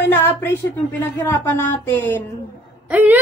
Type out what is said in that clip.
Na-appreciate yung pinaghirapan natin. Ay.